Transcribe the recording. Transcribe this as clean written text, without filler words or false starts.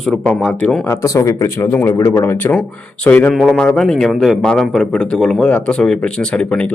சுறுசுறுப்பாக மாற்றிடும். ரத்த சோகை பிரச்சனை வந்து உங்களை விடுபட வச்சிரும். ஸோ இதன் மூலமாக தான் நீங்கள் வந்து பாதாம் பருப்பு எடுத்துக்கொள்ளும் போது ரத்த சோகை பிரச்சனை சரி பண்ணிக்கலாம்.